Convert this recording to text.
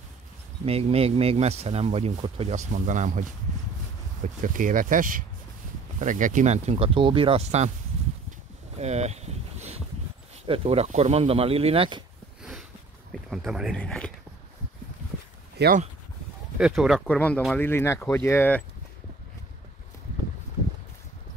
Még messze nem vagyunk ott, hogy azt mondanám, hogy tökéletes. Reggel kimentünk a Tóbira, aztán 5 órakor mondom a Lilinek. Mit mondtam a Lilinek? Ja, 5 órakor mondom a Lilinek, hogy